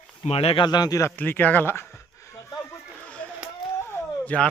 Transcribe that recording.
ಮಳೆಗಾಲದಂತೂ ಇಲ್ಲಿ ಹತ್ತಲಿಕ್ಕೆ ಆಗಲ್ಲ.